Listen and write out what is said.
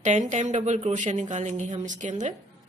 10 time double crochet निकालेंगे हम इसके अंदर।